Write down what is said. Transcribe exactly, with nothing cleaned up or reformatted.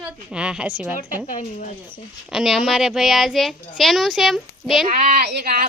હા, સાચી વાત છે. અને અમારે ભાઈ આજે શેનું છે બેન? એક આ.